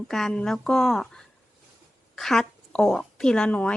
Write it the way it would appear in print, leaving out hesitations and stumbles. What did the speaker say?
กันแล้วก็ คัดออกทีละน้อย